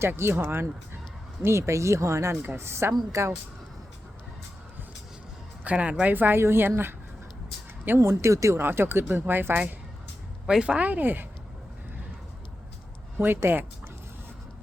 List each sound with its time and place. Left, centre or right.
0.0 s speech: right
1.5 s speech: right
2.3 s a woman's voice: right
2.6 s speech: right
2.9 s speech: right
5.6 s a woman's voice: centre
7.9 s speech: right
8.5 s speech: right
10.4 s a woman's voice: centre; by 11.3 s right
13.1 s speech: right